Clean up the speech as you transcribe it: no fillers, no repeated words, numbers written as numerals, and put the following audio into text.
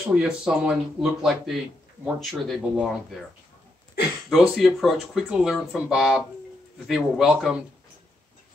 If someone looked like they weren't sure they belonged there. Those he approached quickly learned from Bob that they were welcomed.